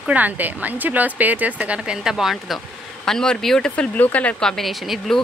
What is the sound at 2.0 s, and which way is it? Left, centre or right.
Speech, centre.